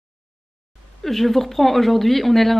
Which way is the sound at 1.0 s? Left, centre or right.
Centre.